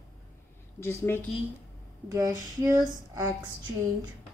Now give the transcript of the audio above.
जिसमें कि gaseous exchange.